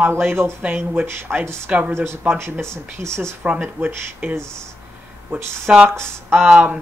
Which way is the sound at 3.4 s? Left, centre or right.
Right.